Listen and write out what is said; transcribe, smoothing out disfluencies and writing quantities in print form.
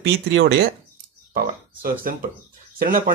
P3 உடைய power. So simple. சரி, என்ன?